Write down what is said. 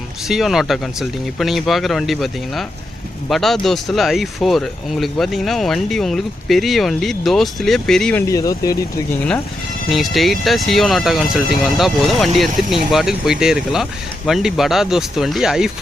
Zion auto consulting. இப்போ நீங்கள் பார்க்குற வண்டி பார்த்தீங்கன்னா படா தோஸ்தில் i4. உங்களுக்கு பார்த்தீங்கன்னா வண்டி உங்களுக்கு பெரிய வண்டி, தோஸ்துலேயே பெரிய வண்டி ஏதோ தேடிட்டு இருக்கீங்கன்னா நீங்கள் ஸ்ட்ரெயிட்டாக Zion auto consulting வந்தால் போதும். வண்டி எடுத்துகிட்டு நீங்கள் பாட்டுக்கு போயிட்டே இருக்கலாம். வண்டி படா தோஸ்த் வண்டி.